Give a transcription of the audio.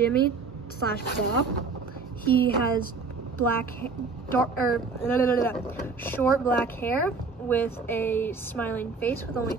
Jimmy slash Bob. He has black, dark, or short black hair with a smiling face with only